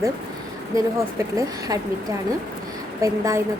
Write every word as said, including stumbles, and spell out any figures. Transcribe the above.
ഞാൻ ഹോസ്പിറ്റലിൽ അഡ്മിറ്റാണ്. അപ്പോൾ എന്തായി?